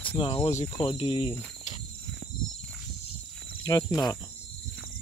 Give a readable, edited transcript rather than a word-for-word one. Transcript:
Now, what's it called? The that now.